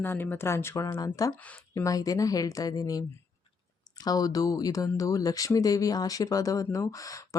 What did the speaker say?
ನಾನು ನಿಮ್ಮ ಹತ್ರ ಹಂಚ್ಕೊಳ್ಳೋಣ ಅಂತ ಈ ಮಾಹಿತಿನ ಹೇಳ್ತಾ ಇದ್ದೀನಿ. ಹೌದು, ಇದೊಂದು ಲಕ್ಷ್ಮೀದೇವಿ ಆಶೀರ್ವಾದವನ್ನು.